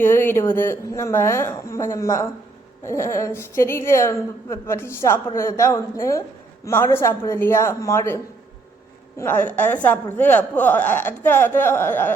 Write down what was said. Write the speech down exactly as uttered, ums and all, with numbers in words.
இருபது. நம்ம நம்ம செடியில் பறித்து சாப்பிட்றது தான் வந்து மாடு சாப்பிடுது இல்லையா? மாடு அதை சாப்பிடுது. அப்போது அடுத்த அதை.